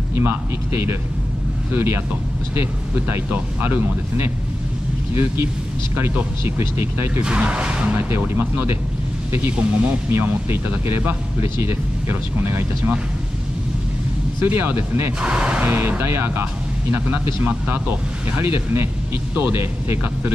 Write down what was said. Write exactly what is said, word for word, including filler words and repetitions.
今生きているスーリアと、そしてウタイとアルンをですね、引き続きしっかりと飼育していきたいというふうに考えておりますので、ぜひ今後も見守っていただければ嬉しいです。よろしくお願いいたします。スーリアはですね、えー、ダヤがいなくなってしまった後、やはりですね、一頭で生活する。